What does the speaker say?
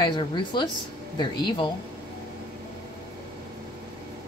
Guys are ruthless. They're evil.